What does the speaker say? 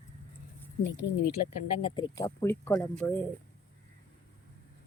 இன்றைக்கி எங்கள் வீட்டில் கண்டங்கத்திரிக்காய் புளிக்குழம்பு.